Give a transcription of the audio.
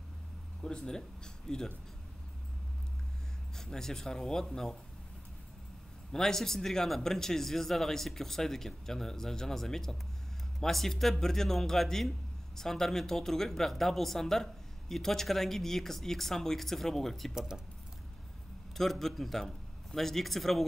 Көресіңдер, иә, үйде мына есеп шығаруға болады. Мынау, мына есеп сендерге ана бірінші звездадағы есепке ұқсайды екен. Жаңа заметил, массивті 1-ден 10-ға дейін сандармен толтыру керек, бірақ double сандар и точкадан кейін екі сан, екі цифра болу керек, типа там төрт бүтін, там мына жерде екі цифра болу.